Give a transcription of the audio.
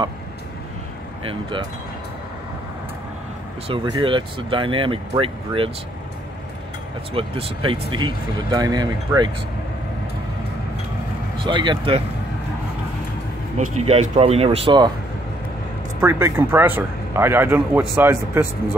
Up. And this over here, that's the dynamic brake grids. That's what dissipates the heat for the dynamic brakes. So I got the, most of you guys probably never saw, it's a pretty big compressor. I don't know what size the pistons